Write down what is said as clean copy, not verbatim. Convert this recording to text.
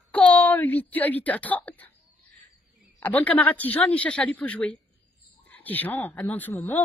Kan 8 èr, 8 èr 30, a bann kamarad Ti Jan i shèrsh ali pou zoué. Ti Jan la domann son momon :